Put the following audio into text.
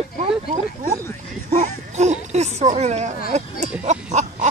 You swung that one.